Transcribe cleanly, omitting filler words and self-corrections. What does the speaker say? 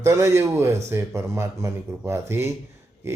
જ એવું હશે પરમાત્માની કૃપાથી કે.